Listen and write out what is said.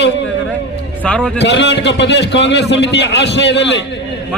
ಸಾರ್ವಜನಿಕ ಕರ್ನಾಟಕ ಪ್ರದೇಶ ಕಾಂಗ್ರೆಸ್ ಸಮಿತಿಯ ಆಶ್ರಯದಲ್ಲಿ.